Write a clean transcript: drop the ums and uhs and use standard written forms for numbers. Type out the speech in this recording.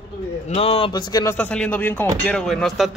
No, pues es que no está saliendo bien como quiero, güey. No está.